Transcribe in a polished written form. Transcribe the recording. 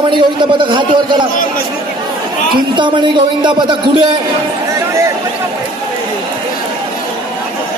चिंतामणी गोविंदा पथक हात वर करा. चिंतामणी गोविंदा पथक कुठे आहे?